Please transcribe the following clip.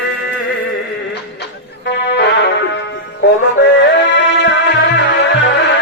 কলমে।